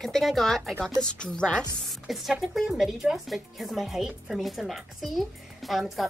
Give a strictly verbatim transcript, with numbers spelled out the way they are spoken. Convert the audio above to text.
Second thing I got, I got this dress. It's technically a midi dress, but because of my height, for me it's a maxi. Um, it's got